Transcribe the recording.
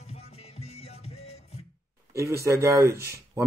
If yuh seh garage, wah